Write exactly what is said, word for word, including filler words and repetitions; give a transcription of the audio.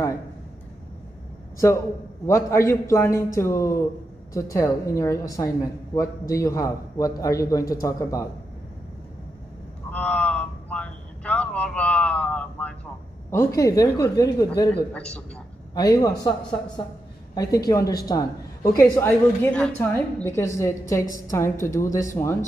Right. So what are you planning to to tell in your assignment? What do you have? What are you going to talk about? Uh, my car or uh, my phone? Okay, very good, very good, very good. Except. أيوة، صح، صح، صح. I think you understand. Okay, so I will give you time because it takes time to do this one.